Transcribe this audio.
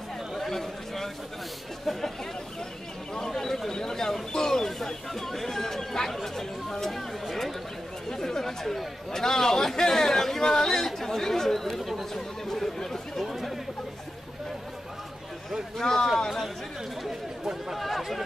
No, bueno, qué mala leche, ¿en serio? No, no, ¿en serio?